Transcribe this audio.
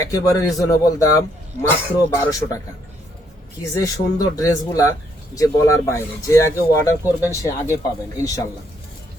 একেবারে রিজনেবল দাম, মাত্র 1200 টাকা। কি যে সুন্দর ড্রেসগুলা যে বলার বাইরে। যে আগে অর্ডার করবেন সে আগে পাবেন ইনশাল্লাহ।